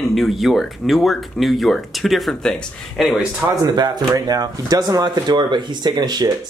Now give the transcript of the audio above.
New York. Newark, New York. Two different things. Anyways, Todd's in the bathroom right now. He doesn't lock the door, but he's taking a shit.